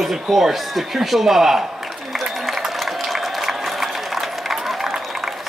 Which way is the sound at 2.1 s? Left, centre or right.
Centre.